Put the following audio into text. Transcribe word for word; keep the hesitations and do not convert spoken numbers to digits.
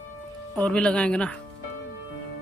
और भी लगाएंगे ना।